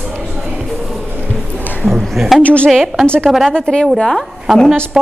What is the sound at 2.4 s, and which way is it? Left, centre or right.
Speech, left.